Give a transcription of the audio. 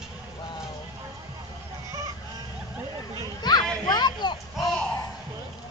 Wow. That was it.